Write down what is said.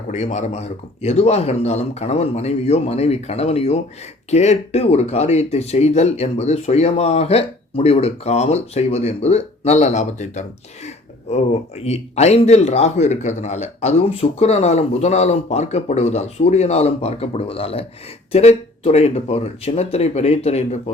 கூடிய மாதமாக இருக்கும். எதுவாக இருந்தாலும் கணவன் மனைவியோ மனைவி கணவனையோ கேட்டு ஒரு காரியத்தை செய்தல் என்பது சுயமாக முடிவெடுக்காமல் செய்வது என்பது நல்ல லாபத்தை தரும். ஐந்தில் ராகு இருக்கிறதுனால, அதுவும் சுக்கிரனாலும் புதனாலும் பார்க்கப்படுவதால், சூரியனாலும் பார்க்கப்படுவதால் திரைத்துறை இருப்பவர்கள், சின்னத்திரை பெரிய திரை.